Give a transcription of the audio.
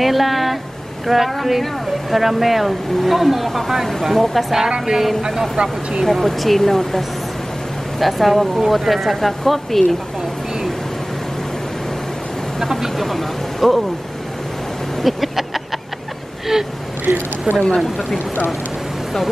Vanilla, cream, caramel. Ikaw, mocha ka, di ba? Mocha sa akin. Ano, frappuccino. Frappuccino. Tas sa asawa ko, water, saka coffee. Saka coffee. Naka-video ka ba? Oo. Ako naman. Pagdating ko sa